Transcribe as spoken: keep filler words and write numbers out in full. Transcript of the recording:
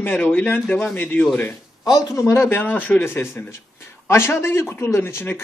Numero ile devam ediyor. Altı numara bana şöyle seslenir. Aşağıdaki kutuların içine.